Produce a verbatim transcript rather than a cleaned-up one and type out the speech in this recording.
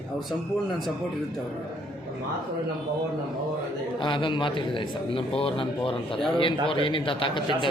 ಅವ್ರ ಸಂಪೂರ್ಣ ನನ್ನ ಸಪೋರ್ಟ್ ಇರುತ್ತೆ ಅವ್ರಿಗೆ. ಹಾಂ, ಅದೊಂದು ಮಾತು ಹೇಳಿದೆ ಸರ್, ನನ್ನ ಪವರ್, ನನ್ನ ಪವರ್ ಅಂತ. ಏನು ಪವರ್, ಏನಿಂದ ತಾಕತ್ತಿದ್ದ?